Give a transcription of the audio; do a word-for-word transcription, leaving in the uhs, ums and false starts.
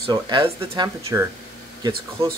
So as the temperature gets closer